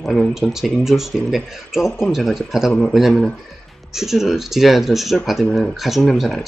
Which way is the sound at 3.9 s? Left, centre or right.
Centre.